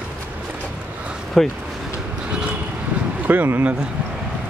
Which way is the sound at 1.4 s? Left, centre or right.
Centre.